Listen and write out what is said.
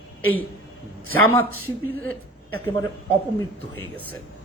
এই জামাত শিবিরের একেবারে অপমৃত্যু হয়ে গেছে।